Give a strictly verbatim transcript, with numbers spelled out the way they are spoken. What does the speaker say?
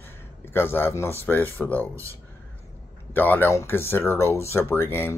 because I have no space for those. I don't consider those separate games.